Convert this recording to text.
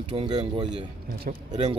Ntunga engoye. Era.